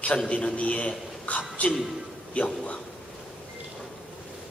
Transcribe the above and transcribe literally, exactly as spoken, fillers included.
견디는 이의 값진 영광.